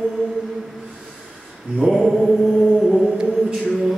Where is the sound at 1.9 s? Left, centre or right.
Centre.